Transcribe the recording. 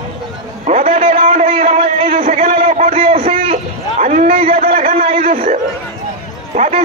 మొదటి రౌండ్ 25 సెకండ్లలో పూర్తి చేసి అన్ని జతల కన్నా 5 10.